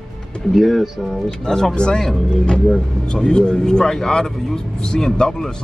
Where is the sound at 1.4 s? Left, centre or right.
Centre.